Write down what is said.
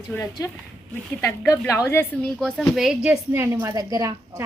చూడొచ్చు, వీటికి తగ్గ బ్లౌజెస్ మీకోసం వెయిట్ చేస్తున్నాయండి మా దగ్గర.